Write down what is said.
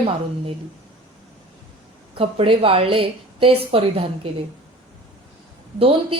मारून नेली. कपडे वाळले तेच परिधान केले. 2-3.